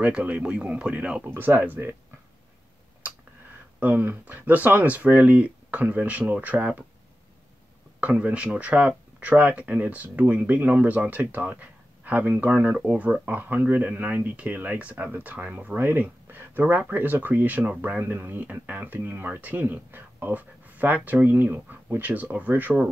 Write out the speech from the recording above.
Record label, you gonna put it out. But besides that, the song is fairly conventional trap track, and it's doing big numbers on TikTok, having garnered over 190K likes at the time of writing. The rapper is a creation of Brandon Lee and Anthony Martini of Factory New, which is a virtual